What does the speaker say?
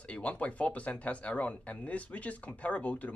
A 1.4% test error on MNIST, which is comparable to the